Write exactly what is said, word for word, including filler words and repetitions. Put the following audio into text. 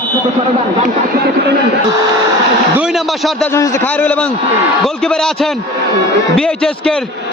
দুই নম্বর শট দেওয়ার জন্য খায়রুল এবং গোলকিপারে আছেন বিএইচএস কে।